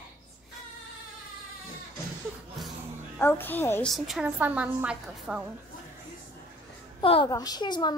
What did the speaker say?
Okay, so I'm trying to find my microphone. Oh gosh, here's my